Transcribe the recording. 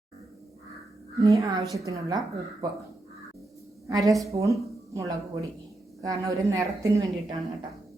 ഇനി ആവശ്യത്തിനുള്ള ഉപ്പ്, അര സ്പൂൺ മുളക് പൊടി, കാരണം ഒരു നിറത്തിന് വേണ്ടിയിട്ടാണ് കേട്ടോ.